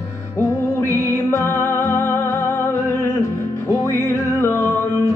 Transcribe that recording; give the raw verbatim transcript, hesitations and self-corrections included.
우리 마을 보일런.